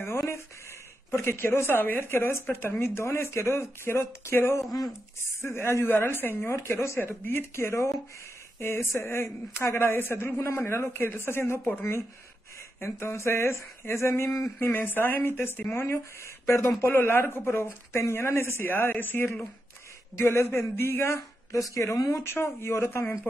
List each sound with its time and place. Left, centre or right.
1.1 s speech: left
7.0 s a man's voice: left
16.8 s a man's voice: left
20.2 s speech: left